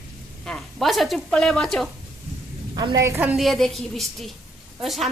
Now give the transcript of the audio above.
হ্যাঁ বসো, চুপ করে বসো, আমরা এখান দিয়ে দেখি বৃষ্টি। ও।